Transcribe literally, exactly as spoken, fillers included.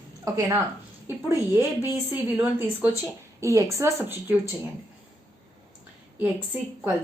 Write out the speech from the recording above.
ఓకేనా? ఇప్పుడు ఏబిసి విలువను తీసుకొచ్చి ఈ ఎక్స్లో సబ్స్టిట్యూట్ చేయండి. X equal.